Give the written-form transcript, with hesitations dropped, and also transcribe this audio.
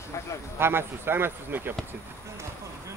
Hai mai sus, hai mai sus, Mechea, puțin.